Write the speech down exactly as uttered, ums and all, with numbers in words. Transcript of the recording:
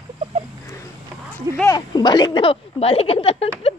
Jibe. Balik daw. Balik ang tanan.